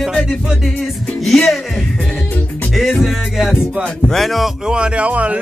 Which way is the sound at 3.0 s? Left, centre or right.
Centre.